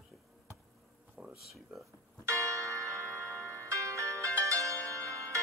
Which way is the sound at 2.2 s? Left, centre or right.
Right.